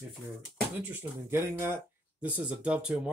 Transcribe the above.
If you're interested in getting that, this is a dovetail.